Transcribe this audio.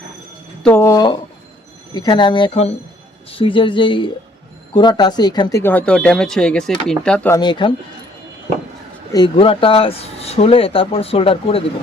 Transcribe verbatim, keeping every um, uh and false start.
তো এখানে আমি এখন সুইচের যেই গোড়াটা আছে এখান থেকে হয়তো ড্যামেজ হয়ে গেছে পিনটা, তো আমি এখান এই গোড়াটা সোলে তারপর সোল্ডার করে দিব।